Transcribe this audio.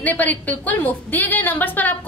पर बिल्कुल मुफ्त। दिए गए नंबर्स पर आप।